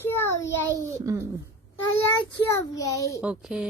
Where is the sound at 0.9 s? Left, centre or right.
Centre.